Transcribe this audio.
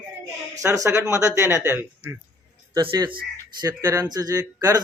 सरसकट मदत देण्यात यावी. तसेच शेतकऱ्यांचं जे कर्ज.